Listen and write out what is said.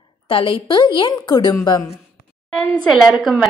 தலைப்பு என் குடும்பம். ஃப்ரெண்ட்ஸ் எல்லாருக்கும்.